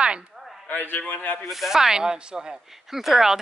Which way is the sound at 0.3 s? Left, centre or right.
Centre.